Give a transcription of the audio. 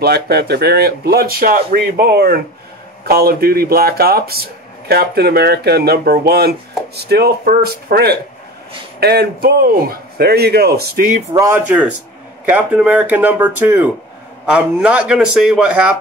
Black Panther variant, Bloodshot Reborn, Call of Duty Black Ops, Captain America #1, still first print. And boom, there you go, Steve Rogers, Captain America #2. I'm not going to say what happened.